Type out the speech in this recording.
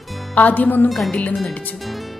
ആദ്യമൊന്നും കണ്ടില്ലെന്ന് നടിച്ചു.